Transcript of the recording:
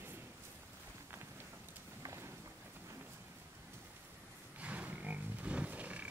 (no speech)